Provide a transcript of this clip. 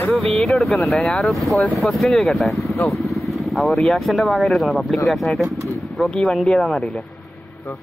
ഒരു വീഡിയോ എടുക്കുന്നുണ്ട്, ഞാനൊരു ക്വസ്റ്റ്യൻ ചോദിക്കട്ടെ? അപ്പോൾ റിയാക്ഷന്റെ ഭാഗമായിട്ട് എടുക്കുന്നത്, പബ്ലിക് റിയാക്ഷൻ ആയിട്ട്. ബ്രോക്ക് ഈ വണ്ടി ഏതാണെന്ന് അറിയില്ലേ?